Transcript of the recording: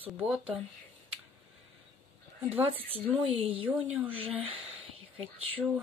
Суббота, 27 июня уже. И хочу.